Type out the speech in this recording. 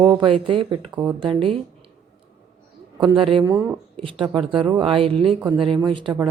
పోపు అయితే పెట్టుకోవద్దండి. కొందరేమో ఇష్టపడతారు ఆయిల్ని, కొందరేమో ఇష్టపడరు.